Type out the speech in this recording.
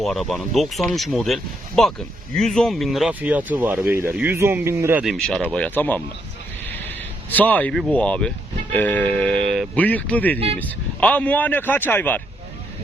Arabanın 93 model. Bakın 110 bin lira fiyatı var beyler. 110 bin lira demiş arabaya, tamam mı? Sahibi bu abi. Bıyıklı dediğimiz. Aa, muayene kaç ay var?